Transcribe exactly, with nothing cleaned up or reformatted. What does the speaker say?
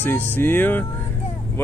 Em cima.